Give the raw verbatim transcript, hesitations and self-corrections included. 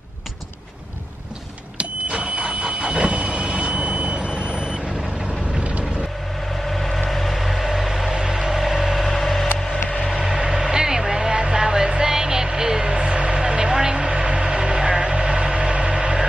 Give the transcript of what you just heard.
Anyway, as I was saying, it is Sunday morning and we are